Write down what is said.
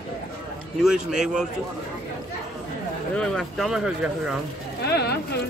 You ate some egg rolls too? Anyway, my stomach hurts yesterday.